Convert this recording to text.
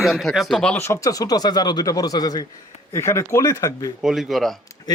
এত ভালো, সবচেয়ে ছোট সাইজ, আরো দুইটা বড় সাইজ আছে। এখানে কলি থাকবে, কলি করা।